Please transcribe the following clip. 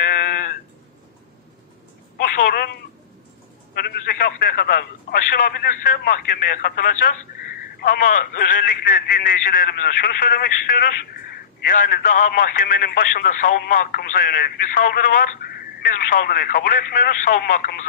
Bu sorun önümüzdeki haftaya kadar aşılabilirse mahkemeye katılacağız. Ama özellikle dinleyicilerimize şunu söylemek istiyoruz. Yani daha mahkemenin başında savunma hakkımıza yönelik bir saldırı var. Biz bu saldırıyı kabul etmiyoruz. Savunma hakkımızı